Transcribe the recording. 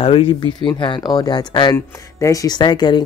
Already beefing her and all that, and then she started getting